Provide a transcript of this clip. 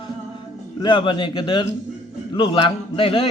แล้วบัดนี้ก็เดินลูกหลังได้เลย